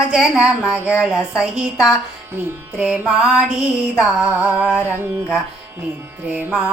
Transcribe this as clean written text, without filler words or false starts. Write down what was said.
ಜನ ಮಗಳ ಸಹಿತ ನಿದ್ರೆ ಮಾಡಿದ ರಂಗ ನಿದ್ರೆ.